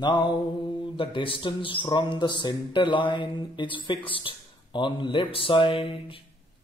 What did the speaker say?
Now the distance from the center line is fixed on left side.